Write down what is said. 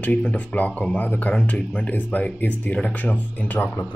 Treatment of glaucoma, the current treatment is the reduction of intraocular